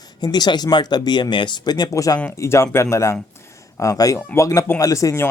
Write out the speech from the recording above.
Hindi siya smart BMS. Pwede niyo po siyang i-jumper na lang. Okay? Wag na pong alisin yung